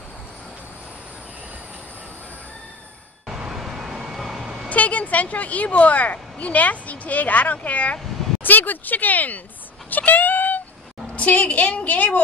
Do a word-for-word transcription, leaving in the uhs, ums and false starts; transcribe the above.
Tig in Central Ybor. You nasty Tig, I don't care. Tig with chickens. Chicken! Tig in Gable.